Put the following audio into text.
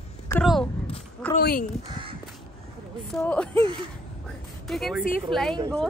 Crow, crowing. So you can see flying ghost.